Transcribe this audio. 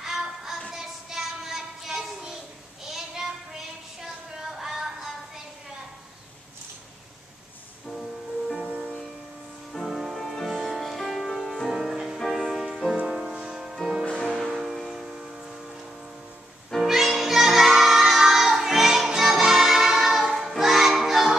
Out of the stem of Jesse, and a branch shall grow out of his roots. Ring the bells, ring the bells, let the